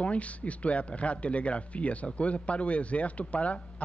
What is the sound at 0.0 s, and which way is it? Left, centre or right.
Speech, left.